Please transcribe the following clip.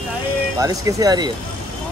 बारिश कैसी आ रही है?